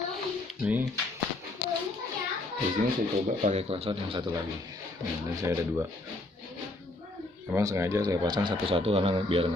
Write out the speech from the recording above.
Ini di sini saya coba pakai klakson yang satu lagi. Nah, ini saya ada dua. Memang sengaja saya pasang satu-satu karena biar